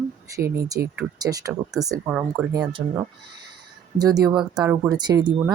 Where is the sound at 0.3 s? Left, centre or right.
Centre.